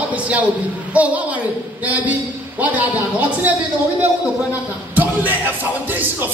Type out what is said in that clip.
Wabɛhyia obi o, waware daabi, wadaadaa no, ɔtena bi no obi bɛhu nokorɛ no aka. Don't lay a foundation of